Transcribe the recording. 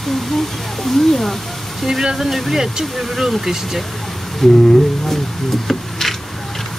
Yiyor. Şimdi birazdan öbürü yatacak, öbürü onu kaşıyacak. Hı.